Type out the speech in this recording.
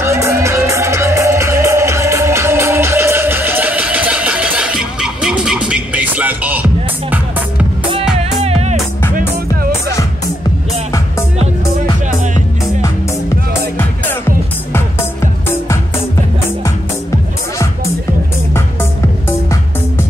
Big, big, big, big, big baseline.